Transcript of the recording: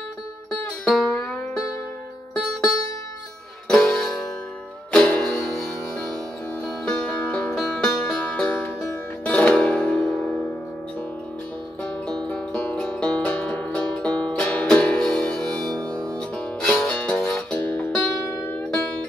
(no speech)